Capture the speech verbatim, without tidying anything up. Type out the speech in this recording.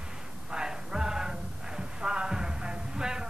by a brother, by a father, by whoever.